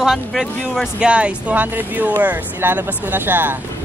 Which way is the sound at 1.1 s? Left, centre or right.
Centre.